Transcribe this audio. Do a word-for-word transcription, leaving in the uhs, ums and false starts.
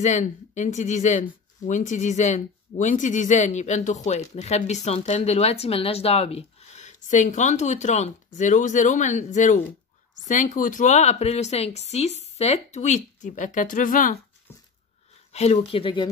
Dizaine، انت dizaine وانت dizaine وانت dizaine، يبقى انتوا اخوات. نخبي ال centaine دلوقتي، ملناش دعوه بيها. خمسين و trente، zéro zéro من zéro، خمسة و ثلاثة، après le cinq، ستة، سبعة، تمانية، يبقى ثمانين. حلو كده، جميل.